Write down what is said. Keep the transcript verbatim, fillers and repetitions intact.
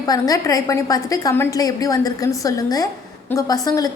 பாருங்கள், ட்ரை பண்ணி பார்த்துட்டு கமெண்ட்டில் எப்படி வந்திருக்குன்னு சொல்லுங்கள். உங்கள் பசங்களுக்கு.